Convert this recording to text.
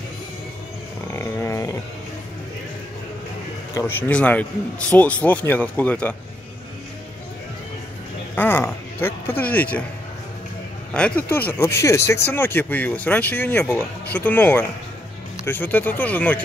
Короче, не знаю, слов нет, откуда это. А, так подождите. А это тоже... Вообще, секция Nokia появилась. Раньше ее не было. Что-то новое. То есть вот это тоже Nokia.